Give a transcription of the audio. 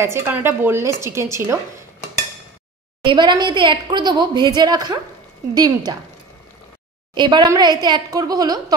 গেছে, কারণ এটা বোনলেস চিকেন ছিল। এবার আমি এতে অ্যাড করে দেবো ভেজে রাখা ডিমটা। এবার আমরা এতে অ্যাড করব হলো।